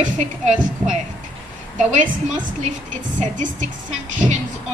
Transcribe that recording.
Horrific earthquake. The West must lift its sadistic sanctions.